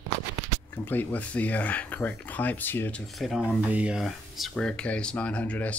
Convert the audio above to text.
Complete with the correct pipes here to fit on the Squarecase 900